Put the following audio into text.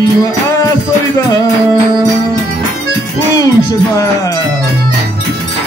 A solidão. Puxa, Ismael.